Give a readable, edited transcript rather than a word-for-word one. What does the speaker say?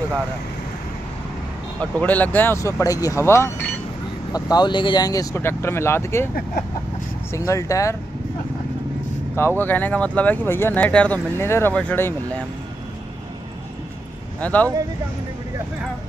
बेकार है। और टुकड़े लग गए हैं, उस पर पड़ेगी हवा और ताऊ लेके जाएंगे इसको ट्रैक्टर में लाद के। Single tyre. ताऊ का कहने का मतलब है कि भैया नए टायर तो मिल नहीं रहे, रबड़ चढ़े ही मिल रहे हैं हमें। हैं ताऊ?